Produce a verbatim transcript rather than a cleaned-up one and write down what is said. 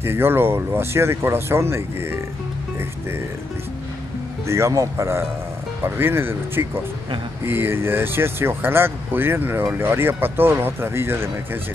Que yo lo, lo hacía de corazón y que, este, digamos, para, para bienes de los chicos. Ajá. Y le decía, si ojalá pudieran, lo, lo haría para todas las otras villas de emergencia.